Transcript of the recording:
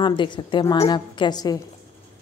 आप देख सकते हैं मानव कैसे।